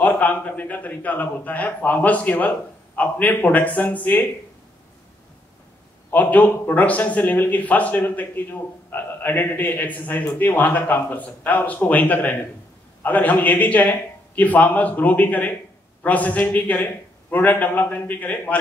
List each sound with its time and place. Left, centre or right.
0.0 s a man's voice: left
6.0 s a man's voice: left